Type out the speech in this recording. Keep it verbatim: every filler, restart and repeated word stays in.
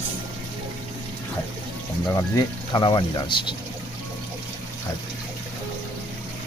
はい。こんな感じで、棚は二段式。はい。